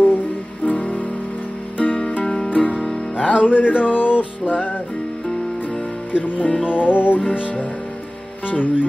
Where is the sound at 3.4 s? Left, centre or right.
Left.